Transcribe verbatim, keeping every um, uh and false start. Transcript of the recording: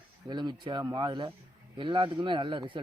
எலுமிச்சை, மாதுளை எல்லாத்துக்குமே நல்ல ரிசல்ட்.